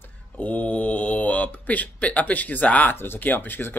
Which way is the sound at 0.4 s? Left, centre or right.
Centre.